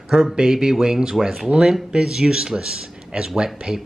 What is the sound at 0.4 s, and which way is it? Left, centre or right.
Speech, centre.